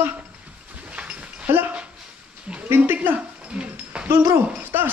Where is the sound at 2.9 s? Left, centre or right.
Right.